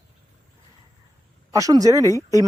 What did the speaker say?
আসুন জেনে নেই এই।